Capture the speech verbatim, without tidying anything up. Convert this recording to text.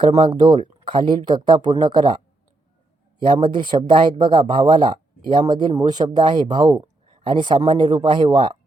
क्रमांक दोन, खालील तक्ता पूर्ण करा. यामधील शब्द आहेत बघा, भावाला. यामधील मूळ शब्द आहे भाऊ आणि सामान्य रूप आहे वा.